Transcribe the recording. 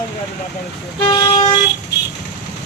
గారిని మాట్లాడచ్చు.